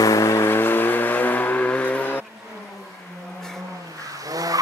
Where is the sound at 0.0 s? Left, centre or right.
Left.